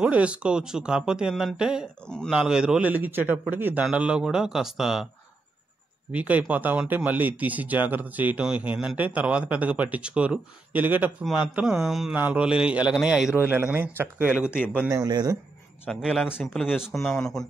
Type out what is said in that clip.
కూడా వేసుకోవచ్చు. కాకపోతే ఏంటంటే 4-5 రోజులు వెలిగించేటప్పటికి ఈ దండల్లో కూడా కాస్త వీక్ అయిపోతూ ఉంటే మళ్ళీ తీసి జాగ్రత్త చేయటం ఏంటంటే తర్వాత పెద్దగా పట్టించుకోరు. వెలిగేటప్పుడు మాత్రం 4 రోజులు ఎలగని 5 రోజులు ఎలగని చక్కగా వెలిగితే ఇబ్బంది ఏం లేదు. చక్కగా ఇలాగ సింపుల్గా వేసుకుందాం అనుకుంటే.